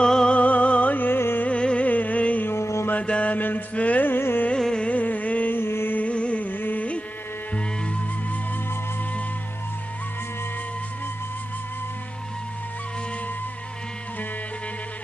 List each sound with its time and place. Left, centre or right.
0.0 s music: centre
0.4 s music: left
1.4 s music: left
1.9 s music: left
2.4 s music: left
2.9 s mantra: left
4.1 s carnatic music: left
4.6 s a sound: centre
4.8 s a sound: left
5.6 s carnatic music: left
5.9 s carnatic music: left
7.5 s music: left